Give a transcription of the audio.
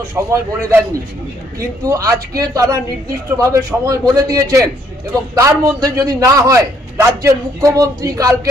সময় বলে দেননি, কিন্তু আজকে তারা নির্দিষ্টভাবে সময় বলে দিয়েছেন এবং তার মধ্যে যদি না হয় রাজ্যের মুখ্যমন্ত্রী কালকে।